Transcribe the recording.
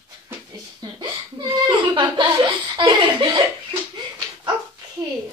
Okay.